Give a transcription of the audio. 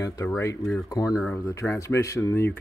At the right rear corner of the transmission, you